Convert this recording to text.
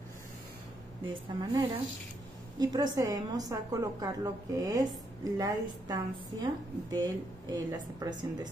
De esta manera, y procedemos a colocar lo que es la distancia de la separación de